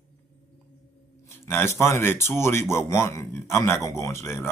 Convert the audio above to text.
Now, it's funny that two of the, well, one, I'm not going to go into that.